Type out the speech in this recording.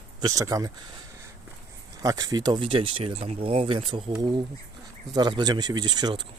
Wyszczekany. A krwi to widzieliście, ile tam było, więc zaraz będziemy się widzieć w środku.